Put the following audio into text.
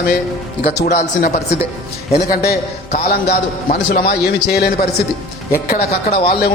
ఇక చూడాల్సిన పరిస్థితే. ఎందుకంటే కాలం కాదు, మనుషులమా ఏమి చేయలేని పరిస్థితి. ఎక్కడికక్కడ వాళ్ళే.